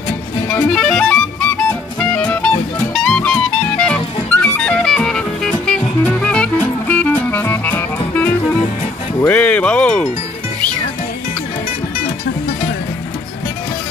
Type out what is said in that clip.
Oui, bravo.